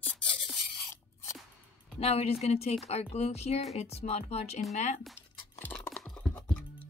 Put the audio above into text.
Now we're just going to take our glue here. It's Mod Podge in matte.